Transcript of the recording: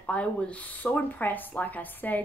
I was so impressed, like I said.